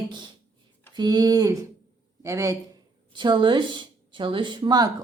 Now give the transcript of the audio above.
Fiil. Evet. Çalış, çalışmak.